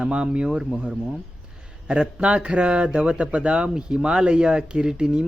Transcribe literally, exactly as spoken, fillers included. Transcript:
ನಮಾಮ್ಯೋರ್ ಮುಹುರ್ಮು. Ratnakar ಧವತಪದಾಂ Himalaya ಕಿರೀಟಿನೀಂ.